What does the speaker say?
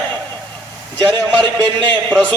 જ્યારે અમારી બેનને પ્રસૂ